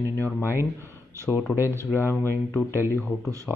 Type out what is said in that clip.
In your mind. So today in this video I am going to tell you how to solve.